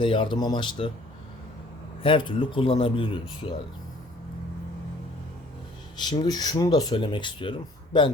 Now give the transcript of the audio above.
Yardım amaçlı her türlü kullanabiliyoruz yani. Şimdi şunu da söylemek istiyorum. Ben